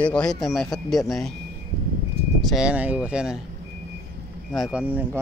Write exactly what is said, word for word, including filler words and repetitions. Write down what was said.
Có hết này, máy phát điện này, xe này, xe này, này con những con.